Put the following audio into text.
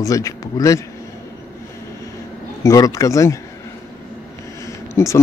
Зайчик погулять. Город Казань.